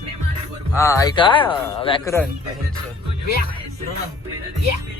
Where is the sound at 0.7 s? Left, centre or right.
Centre.